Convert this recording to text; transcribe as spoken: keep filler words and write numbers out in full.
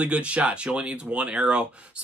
Good shot. She only needs one arrow. So